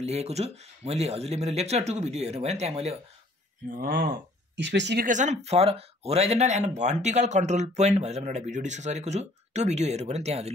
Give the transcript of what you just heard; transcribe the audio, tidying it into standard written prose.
लेखेको छु। मैले हजुरले मेरो लेक्चर 2को भिडियो हेर्नुभयो भने त्यहाँ मैले specification for horizontal and vertical control point भनेर मैले एउटा भिडियो डिस्कस गरेको छु। त्यो भिडियो हेर्नु भने त्यहाँ हजुरले।